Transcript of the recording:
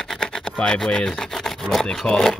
Five-way is what they call it.